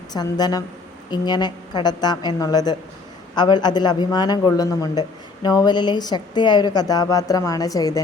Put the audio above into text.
ചന്ദനം ഇങ്ങനെ കടത്താം എന്നുള്ളത്. അവൾ അതിൽ അഭിമാനം കൊള്ളുന്നുമുണ്ട്. നോവലിലെ ശക്തയായൊരു കഥാപാത്രമാണ് ചൈതന്യ.